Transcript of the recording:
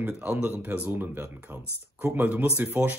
Mit anderen Personen werden kannst. Guck mal, du musst dir vorstellen,